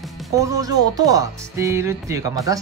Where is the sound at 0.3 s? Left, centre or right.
Centre.